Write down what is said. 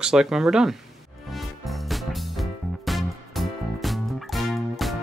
Looks like when we're done.